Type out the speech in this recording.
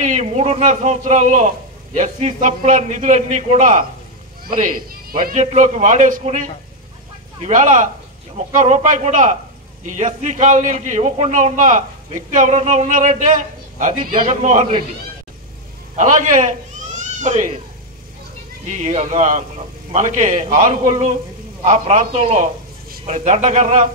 ఈ 3.5 సంవత్సరాల్లో SC sub plan నిధులన్నీ కూడా మరి బడ్జెట్లోకి వాడేసుకుని ఈవేళ ఒక్క రూపాయి కూడా ఈ ఎస్సీ కాలనీలకి ఇవ్వకుండా ఉన్న వ్యక్తి ఎవరన్నా ఉన్నారంటే అది జగన్మోహన్ రెడ్డి. అలాగే మరి ఈ మనకి ఆరుగొల్లు ఆ ప్రాంతంలో మరి దండగర్ర.